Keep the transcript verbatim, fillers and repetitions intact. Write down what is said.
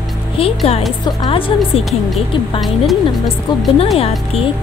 Hey guys, तो आज हम सीखेंगे कि बाइनरी नंबर्स को बिना याद किए।